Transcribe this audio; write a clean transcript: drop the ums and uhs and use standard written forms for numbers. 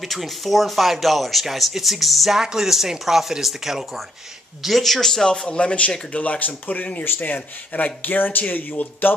Between $4 and $5, guys. It's exactly the same profit as the kettle corn. Get yourself a Lemon Shaker Deluxe and put it in your stand, and I guarantee you, you will double.